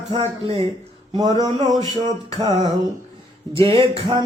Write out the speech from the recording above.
থাকলে মরণ ঔষধ খাও, যেখানে।